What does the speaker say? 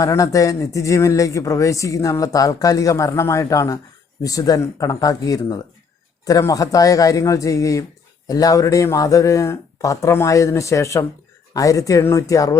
മരണത്തെ നിത്യജീവനിലേക്ക് പ്രവേശിക്കുന്നതിനുള്ള താൽക്കാലിക മരണമായിട്ടാണ് വിശുദ്ധൻ കണക്കാക്കിയിരുന്നത്. ഇത്തരം മഹത്തായ കാര്യങ്ങൾ ചെയ്യുകയും എല്ലാവരുടെയും ആദരവിന് പാത്രമായതിനു ശേഷം 1860.